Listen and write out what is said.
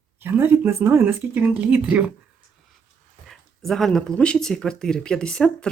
Я навіть не знаю, наскільки він літрів. Загальна площа цієї квартири 53.